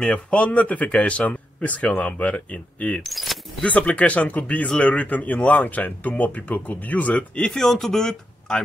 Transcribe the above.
Me a phone notification with her number in it. This application could be easily written in LangChain to more people could use it. If you want to do it, I'm